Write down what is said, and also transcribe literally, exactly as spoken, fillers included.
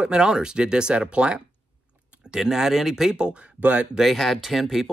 Owners did this at a plant. Didn't add any people, but they had ten people.